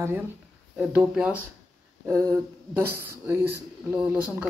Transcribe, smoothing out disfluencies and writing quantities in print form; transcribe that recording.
नारियल, 2 प्याज, 10 इस लहसुन का।